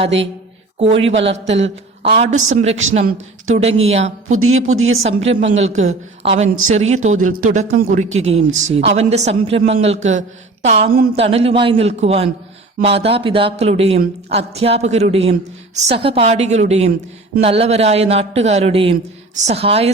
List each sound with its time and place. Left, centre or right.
0.8 s a woman's voice: right
4.3 s speech: right
5.0 s speech: right